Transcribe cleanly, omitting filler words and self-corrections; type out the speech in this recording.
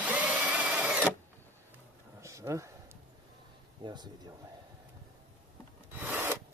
Așa. Ia să vedem.